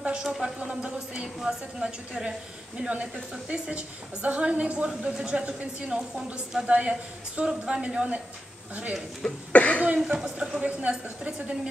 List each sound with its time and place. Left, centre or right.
0.0 s a sound: centre
0.6 s a woman's voice: centre
2.8 s a woman's voice: right
9.5 s cough: left
9.9 s a woman's voice: centre